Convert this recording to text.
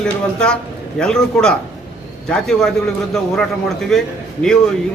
ಇರುವಂಥ ಎಲ್ಲರೂ ಕೂಡ ಜಾತಿವಾದಿಗಳ ವಿರುದ್ಧ ಹೋರಾಟ ಮಾಡ್ತೀವಿ. ನೀವು.